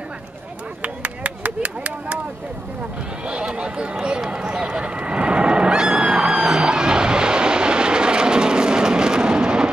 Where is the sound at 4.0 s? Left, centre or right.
Centre.